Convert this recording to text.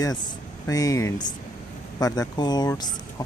Paints for the courts of